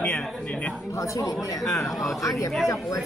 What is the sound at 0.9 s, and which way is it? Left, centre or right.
Speech, left.